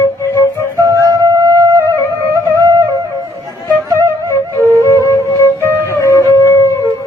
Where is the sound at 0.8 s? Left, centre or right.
Right.